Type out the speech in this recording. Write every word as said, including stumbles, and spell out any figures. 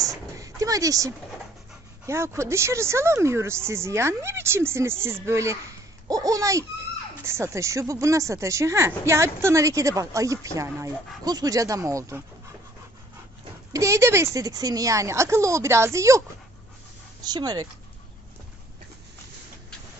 Değil mi Ateşim? Ya dışarı salamıyoruz sizi ya. Ne biçimsiniz siz böyle? O ona sataşıyor, bu buna sataşıyor. Ha, ya yaptığın harekete bak. Ayıp yani, ayıp. Koskoca adam oldun. Bir de evde besledik seni yani. Akıllı ol biraz. Yok. Şımarık.